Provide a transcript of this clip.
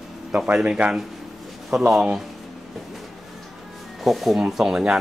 ต่อไปจะเป็นการ ทดลอง ควบคุมส่งสัญญาณ